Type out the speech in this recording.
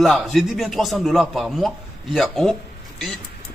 Je dis bien 300 $ par mois. Il y a.